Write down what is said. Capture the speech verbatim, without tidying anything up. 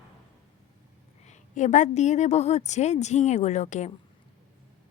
এবার দিয়ে দেব হচ্ছে ঝিঙেগুলোকে।